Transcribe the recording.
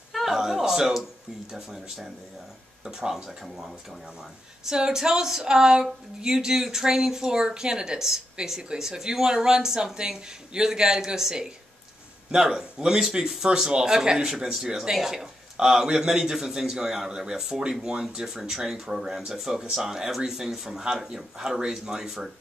Oh, cool. So we definitely understand the problems that come along with going online. So tell us, you do training for candidates, basically. So if you want to run something, you're the guy to go see. Not really. Let me speak first of all for the Leadership Institute as a whole. Thank you. We have many different things going on over there. We have 41 different training programs that focus on everything from how to raise money for